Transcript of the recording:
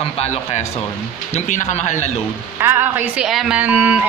Sampaloc, Quezon. Yung pinakamahal na load. Ah, okay. Si Eman.